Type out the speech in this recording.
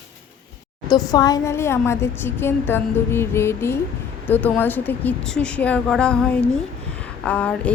তো ফাইনালি আমাদের chicken tandoori ready. তো তোমাদের সাথে কিচ্ছু শেয়ার করা হয়নি। আর।